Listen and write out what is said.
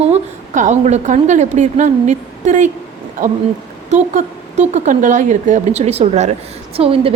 அவங்களோட கண்கள் எப்படி இருக்குன்னா நித்திரை தூக்க கண்களாக இருக்குது அப்படின்னு சொல்லி சொல்கிறாரு. ஸோ இந்த